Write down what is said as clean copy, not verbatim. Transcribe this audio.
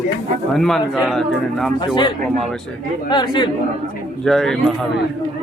હનુમાન ગાળા જેને નામથી ઓળખવામાં આવે છે. જય મહાવીર.